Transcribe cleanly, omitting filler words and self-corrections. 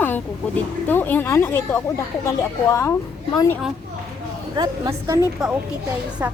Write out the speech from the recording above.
Ang kuko dito. Ingon ana kay to ako dako gali ako ah. Mao ni oh. Rat mas kani pa okay kay sa.